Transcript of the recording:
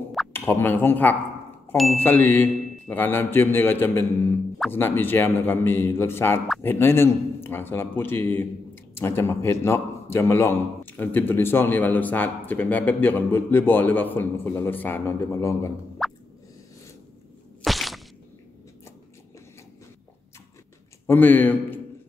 ຄວາມມັນຂອງຜັก ຂອງสาลี แล้วก็น้ำจิ้มนี่ก็จะเป็นลักษณะมีแจม แล้วก็มีรสชาติเผ็ดหน่อยนึงสำหรับผู้ที่อาจจะมักเผ็ดเนาะเดี๋ยวมาลองน้ำจิ้มตัวที่สองนี่ว่ารสชาติจะเป็นแบบเดียวกันหรือบ่หรือว่าคนละรสชาติเนาะเดี๋ยวมาลองกัน มันมี